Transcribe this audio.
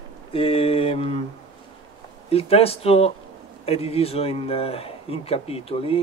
Il testo è diviso in capitoli.